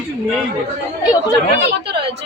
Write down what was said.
এই ওপরে রয়েছে।